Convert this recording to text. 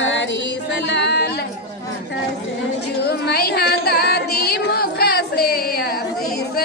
हरीश लाल चुमैहा दादी मुख से आशीष।